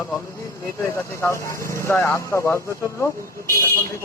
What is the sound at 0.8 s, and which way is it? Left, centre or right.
Speech, left.